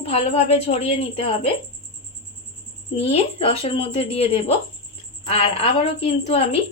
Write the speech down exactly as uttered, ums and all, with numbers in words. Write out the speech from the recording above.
ভালোভাবে ঝরিয়ে নিতে হবে, নিয়ে রসের মধ্যে দিয়ে দেব। আর আবারও কিন্তু আমি।